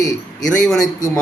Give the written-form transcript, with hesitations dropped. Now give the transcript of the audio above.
இறைவனுக்கு.